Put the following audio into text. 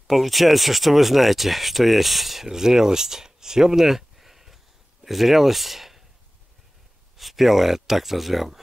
Получается, что вы знаете, что есть зрелость съемная, зрелость спелая, так назовем.